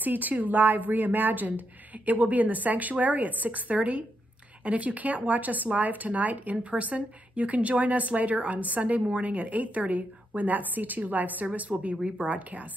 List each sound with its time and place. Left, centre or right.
0.0 s a woman's voice: right